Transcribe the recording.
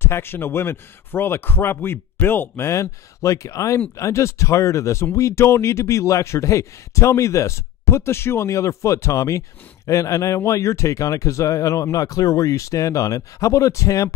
protection of women for all the crap we built, man. Like, I'm just tired of this, and we don't need to be lectured. Hey, tell me this. Put the shoe on the other foot, Tommy, and I want your take on it because I'm not clear where you stand on it. How about a tampon?